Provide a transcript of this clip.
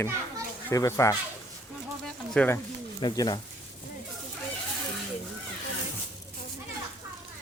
ซื้อไปฝาก ซื้ออะไรนึกกินเหรอ?